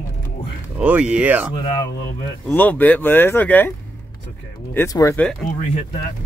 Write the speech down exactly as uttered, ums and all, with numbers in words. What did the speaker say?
Oh yeah. Slid out a little bit. A little bit, but it's okay. It's okay. We'll, it's worth it. We'll re-hit that.